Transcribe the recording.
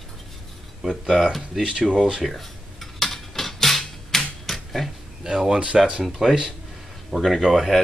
with these two holes here. Okay, now once that's in place, we're going to go ahead